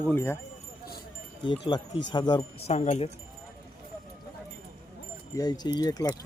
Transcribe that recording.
बघून घ्या. 1,30,000 रुपये सांगालेत, यायचे 1 लाख.